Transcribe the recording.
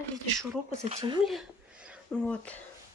Эти шурупы затянули. Вот.